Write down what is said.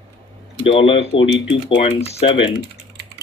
$42.7.